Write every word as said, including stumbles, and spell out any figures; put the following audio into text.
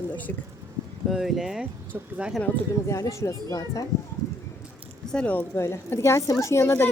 Işık. Böyle. Çok güzel. Hemen oturduğumuz yerde şurası zaten. Güzel oldu böyle. Hadi gel Semuş'un yanına da.